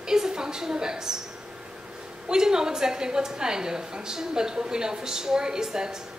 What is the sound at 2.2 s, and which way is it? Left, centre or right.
A woman's voice, centre.